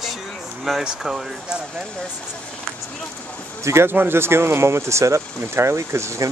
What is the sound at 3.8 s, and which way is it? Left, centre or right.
Speech, right.